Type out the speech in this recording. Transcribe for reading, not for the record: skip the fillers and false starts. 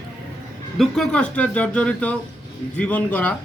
দুঃখ কষ্টে জর্জরিত জীবন গড়া।